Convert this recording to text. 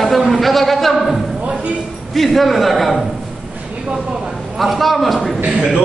Κατέβουμε κάτω, κατέβουμε. Όχι. Τι θέλετε να κάνουμε; Λίγο ακόμα. Αυτά μας πείτε.